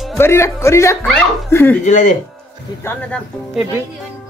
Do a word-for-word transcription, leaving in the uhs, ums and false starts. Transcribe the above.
गरिराख गरिराख। दिदीलाई दे. ए।